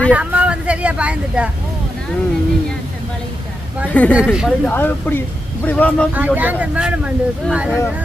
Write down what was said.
அம்மா வந்து சரியா பயந்துட்டா. அது இப்படி இப்படி வாமா, இப்படி ஓடியா. வேணும் சும்மா.